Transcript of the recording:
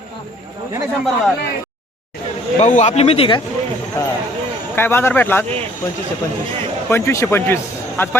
भाऊ, आपली मेथी काय? काय बाजार भेटला आज? 2525. 2525. आज.